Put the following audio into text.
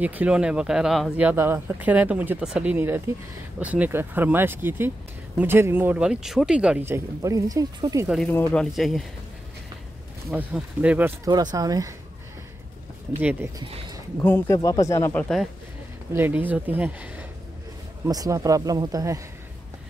ये खिलौने वगैरह ज़्यादा रखे रहे तो मुझे तसल्ली नहीं रहती। उसने फरमाइश की थी मुझे रिमोट वाली छोटी गाड़ी चाहिए, बड़ी नहीं चाहिए, छोटी गाड़ी रिमोट वाली चाहिए। बस मेरे पास थोड़ा सा हमें ये देखें घूम के वापस जाना पड़ता है, लेडीज़ होती हैं, मसला प्रॉब्लम होता है।